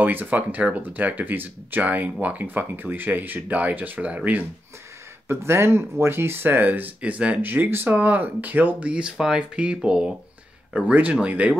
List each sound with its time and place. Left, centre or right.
0.0 s speech: right
5.4 s speech: right
7.0 s speech: right
7.4 s speech: right
8.8 s speech: centre
10.8 s speech: right